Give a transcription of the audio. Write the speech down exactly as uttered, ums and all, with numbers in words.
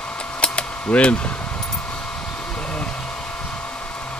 Wind.